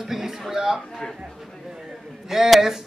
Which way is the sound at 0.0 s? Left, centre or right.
Centre.